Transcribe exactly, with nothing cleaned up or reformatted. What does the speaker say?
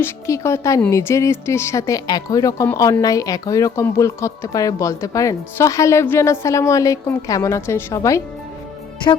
কি তার নিজের স্ত্রীর সাথে একই রকম অন্যায়, একই রকম ভুল করতে পারে বলতে পারেন? So hello everyone, আসসালামু আলাইকুম, কেমন আছেন সবাই? আশা